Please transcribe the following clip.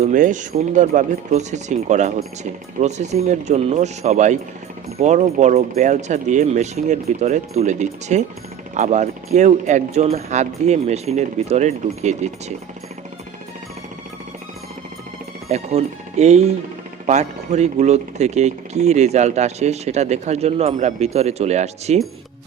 মাধ্যমে সুন্দরভাবে প্রসেসিং করা হচ্ছে। প্রসেসিংয়ের জন্য সবাই বড় বড় বেলচা দিয়ে মেশিনের ভিতরে তুলে দিচ্ছে, আবার কেউ একজন হাত দিয়ে মেশিনের ভিতরে ঢুকিয়ে দিচ্ছে। এখন এই পাটখড়িগুলোর থেকে কি রেজাল্ট আসে সেটা দেখার জন্য আমরা ভিতরে চলে আসছি।